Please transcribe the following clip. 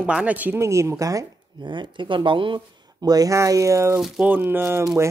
Bán là 90.000 một cái. Đấy. Thế còn bóng 12V.